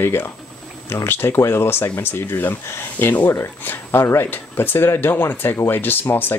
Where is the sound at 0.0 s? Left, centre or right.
Left.